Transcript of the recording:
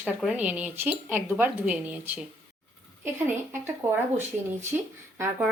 পরিষ্কার করে নিয়ে নিয়েছি, এক দুবার ধুয়ে নিয়েছি। এখানে একটা কড়া বসিয়ে নিয়েছি। আর কড়া